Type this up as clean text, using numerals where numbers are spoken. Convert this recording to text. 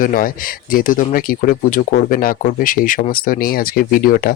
নয়, যেহেতু তোমরা কি করে পুজো করবে না করবে সেই সমস্ত নিয়ে আজকের ভিডিওটা।